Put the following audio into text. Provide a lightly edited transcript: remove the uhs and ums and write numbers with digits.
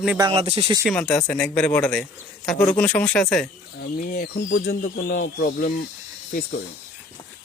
আপনি বাংলাদেশের শেষ সীমান্তে আছেন, একবারে বর্ডারে, তারপরে কোনো সমস্যা আছে? আমি এখন পর্যন্ত কোনো প্রবলেম ফেস করিনি।